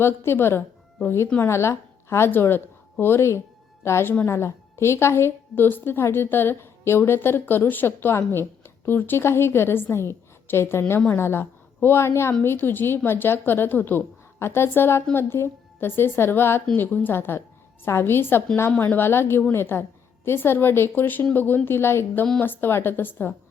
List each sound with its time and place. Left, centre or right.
0.0 s a woman's voice: left
2.3 s a woman's voice: left
14.3 s a woman's voice: left